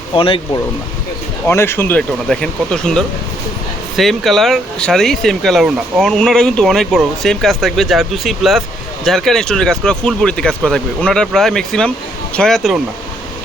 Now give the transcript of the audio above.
অনেক বড় ওড়না, অনেক সুন্দর একটা ওড়না, দেখেন কত সুন্দর। Same colour sari, same colour ওড়না। ওনারা কিন্তু অনেক বড়, সেম কাজ থাকবে, জারদুসি প্লাস ঝাড়খান্ড স্টোনের কাজ করা, ফুল বডিতে কাজ করা থাকবে। ওনারা প্রায় ম্যাক্সিমাম 6 হাতের ওড়না।